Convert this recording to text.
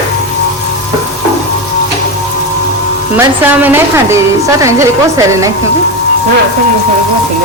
મરચાં અમે નાખ્યા તે ચટણી જરીક ઓસારી નાખ્યું કે. હા, ચટણી થોડીક ઓછી.